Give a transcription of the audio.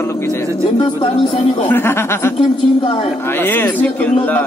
हिंदुस्तानी सैनिकों, सिक्किम चीन का है, इसलिए तुम लोग।